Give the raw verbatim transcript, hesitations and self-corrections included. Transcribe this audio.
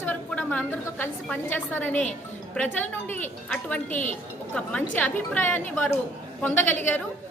వరకు కూడా మనందరితో కలిసి పనిచేస్తారని ప్రజల నుండి అటువంటి ఒక మంచి అభిప్రాయాన్ని వారు పొందగలిగారు.